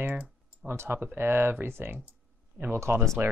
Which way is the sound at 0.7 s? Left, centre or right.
Right.